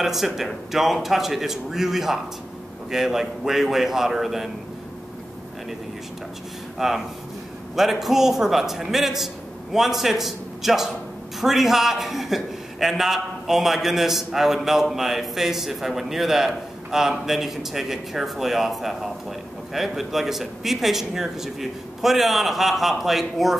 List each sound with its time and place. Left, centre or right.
0.0 s a man's voice: centre
6.8 s a man's voice: centre